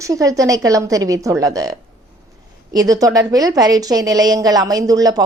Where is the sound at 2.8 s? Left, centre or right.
Centre.